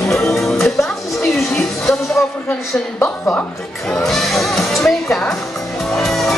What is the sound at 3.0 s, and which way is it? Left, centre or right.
Speech, left.